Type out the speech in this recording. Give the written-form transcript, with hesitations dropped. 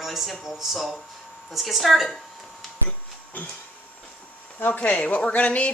Really simple, so let's get started. Okay, what we're going to need